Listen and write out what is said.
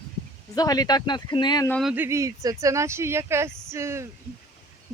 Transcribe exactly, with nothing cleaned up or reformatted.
Взагалі так натхненно, ну дивіться, це наче якась е,